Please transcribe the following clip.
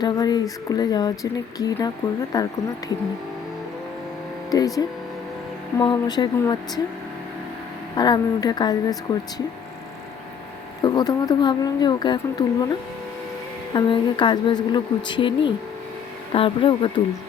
আবার এই স্কুলে যাওয়ার জন্য কী না করবে তার কোনো ঠিক নেই। তো এই যে মহামশাই ঘুমাচ্ছে আর আমি উঠে কাজ বাজ করছি। তো প্রথমত ভাবলাম যে ওকে এখন তুলবো না, আমি আগে কাজ বাজগুলো গুছিয়ে নিই, তারপরে ওকে তুলব।